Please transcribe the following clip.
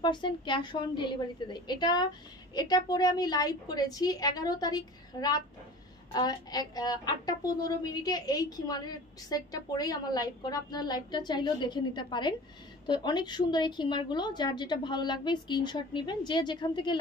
Percent cash on ডেলিভারিতে দেয়। এটা এটা পরে আমি লাইভ করেছি 11 তারিখ রাত 8টা 15 মিনিটে। এই খিমারের সেটটা পরেই আমার লাইভ করা। আপনার লাইভটা চাইলেও দেখে নিতে পারেন। তো অনেক সুন্দর এই খিমারগুলো, যার যেটা ভালো লাগবে স্ক্রিনশট নেবেন। যে যেখান থেকে।